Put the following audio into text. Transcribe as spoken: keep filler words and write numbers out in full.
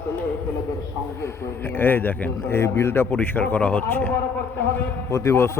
এই দেখেন, এই বিলটা পরিষ্কার করা হচ্ছে প্রতি বছর।